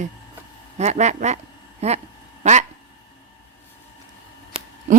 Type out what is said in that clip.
วัดวัดวัดวัดวัด